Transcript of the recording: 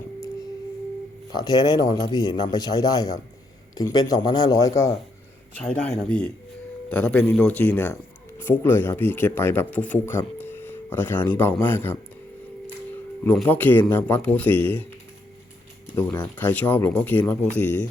พระแท้แน่นอนครับพี่นำไปใช้ได้ครับ ถึงเป็น 2,500 ก็ใช้ได้นะพี่ แต่ถ้าเป็นอินโดจีนเนี่ยฟุกเลยครับพี่เก็บไปแบบฟุกๆครับ ราคานี้เบามากครับ หลวงพ่อเคนนะวัดโพสี ดูนะใครชอบหลวงพ่อเคนวัดโพสี